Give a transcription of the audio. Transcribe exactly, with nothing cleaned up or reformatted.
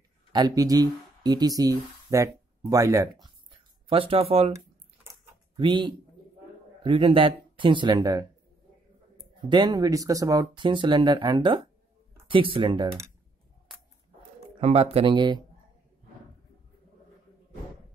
L P G, E T C, that boiler. First of all, we written that thin cylinder. Then we discuss about thin cylinder and the thick cylinder. हम बात करेंगे।